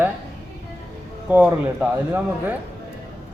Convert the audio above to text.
കോറിൽ കേട്ടോ. അതിൽ നമുക്ക്.